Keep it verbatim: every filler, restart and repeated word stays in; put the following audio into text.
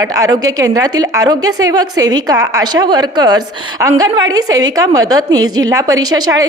आरोग्य केंद्रातील आरोग्य सेवक, सेविका, आशा वर्कर्स, अंगणवाडी सेविका, मदतनीस, जिल्हा परिषद शाळेत.